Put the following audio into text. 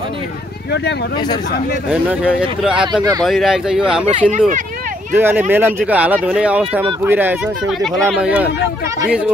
हेर्नुहोस्, यो यत्रो आतङ्क भइरहेको छ। यो हाम्रो सिन्धु जो अहिले मेलम्चीको हालत हुने अवस्थामा पुगिरहेछ। सेउती खोलामा यो बीच।